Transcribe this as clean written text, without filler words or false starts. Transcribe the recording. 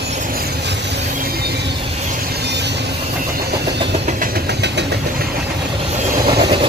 (no speech)